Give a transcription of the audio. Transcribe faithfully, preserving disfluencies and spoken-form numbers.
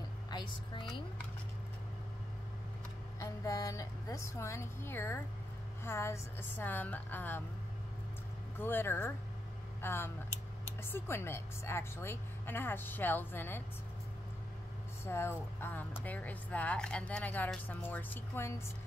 Ice cream. And then this one here has some um, glitter, um, a sequin mix actually, and it has shells in it. So um, there is that. And then I got her some more sequins.